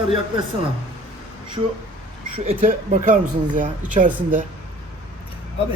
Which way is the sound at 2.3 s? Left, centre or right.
Centre.